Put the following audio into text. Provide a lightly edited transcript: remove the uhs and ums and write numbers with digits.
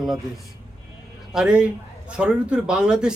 বাংলাদেশ। আর এই ষড়ঋতুর বাংলাদেশ।